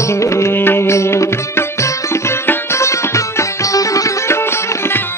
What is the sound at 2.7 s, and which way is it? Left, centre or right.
Music, left.